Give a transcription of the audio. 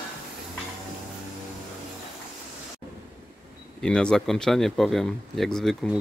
I na zakończenie powiem, jak zwykle.